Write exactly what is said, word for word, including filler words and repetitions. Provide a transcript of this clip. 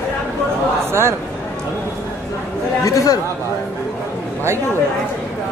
Sir Jeetu sir भाई क्यों बोल रहे?